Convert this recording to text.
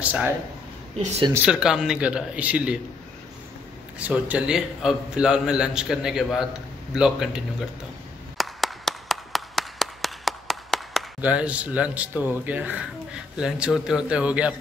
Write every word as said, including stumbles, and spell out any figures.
शायद ये सेंसर काम नहीं कर रहा इसीलिए। सो चलिए अब फ़िलहाल मैं लंच करने के बाद ब्लॉग कंटिन्यू करता हूँ। गाइस लंच तो हो गया, लंच होते होते हो गया।